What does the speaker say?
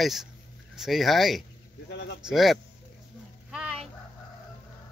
Guys, say hi. Sweet. Hi.